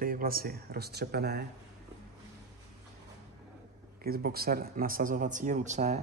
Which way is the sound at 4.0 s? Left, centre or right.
Right.